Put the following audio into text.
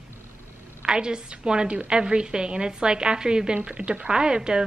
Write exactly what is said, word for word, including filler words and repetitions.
I just want to do everything. And it's like after you've been deprived of